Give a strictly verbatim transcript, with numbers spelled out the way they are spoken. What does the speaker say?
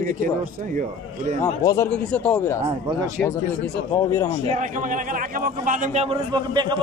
Kelaversin, yo'q. Ha, bozorga kelsa topib berasiz. Ha, bozor bozorga kelsa topib beraman deyapti.